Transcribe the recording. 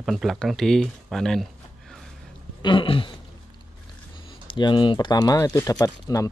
Depan belakang dipanen. Yang pertama itu dapat 6.